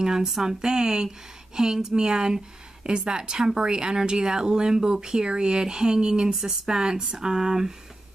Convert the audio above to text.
On something. Hanged Man is that temporary energy, that limbo period, hanging in suspense.